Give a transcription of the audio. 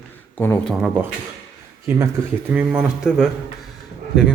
Qonaq otağına baxdıq. Qiymət 47 min manatdır və evin.